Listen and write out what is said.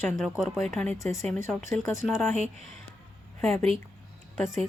चंद्रकोर पैठणीचे semi soft silk असणार आहे fabric. तसेच.